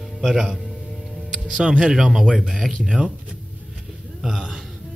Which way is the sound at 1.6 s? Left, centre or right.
Right.